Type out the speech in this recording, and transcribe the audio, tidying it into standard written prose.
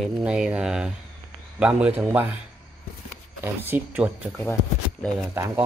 Đến nay là 30 tháng 3 em ship chuột cho các bác. Đây là 8 con.